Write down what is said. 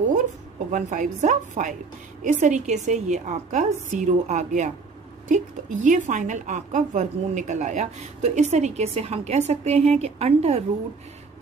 4, 1 5 5, इस तरीके से ये आपका 0 आ गया। ठीक, तो ये फाइनल आपका वर्गमूल निकल आया। तो इस तरीके से हम कह सकते हैं कि अंडर रूट।